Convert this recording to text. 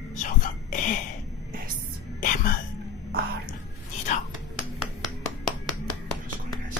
将軍 ASMR 2だ。よろしくお願いし